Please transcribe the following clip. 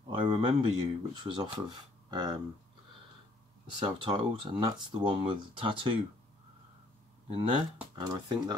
I Remember You, which was off of self-titled, and that's the one with the tattoo in there, and I think that.